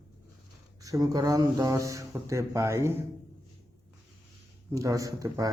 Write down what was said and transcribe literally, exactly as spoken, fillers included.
সমীকরণ দশ হতে পাই, দশ হতে পাই।